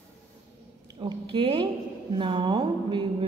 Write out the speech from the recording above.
Okay, now we will.